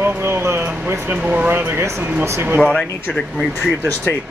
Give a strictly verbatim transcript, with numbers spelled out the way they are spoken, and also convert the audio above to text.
Well, we'll uh, wait for them to arrive, I guess, and we'll see what. Well, I need you to retrieve this tape.